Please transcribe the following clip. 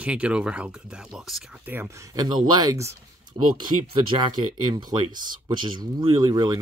Can't get over how good that looks. Goddamn. And the legs will keep the jacket in place, which is really, really